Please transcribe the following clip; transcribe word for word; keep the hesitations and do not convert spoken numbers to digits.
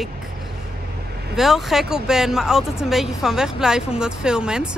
Ik wel gek op ben, maar altijd een beetje van weg blijf omdat veel mensen.